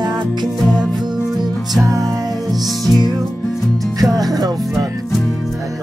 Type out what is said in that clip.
I can never entice you to come. Fuck.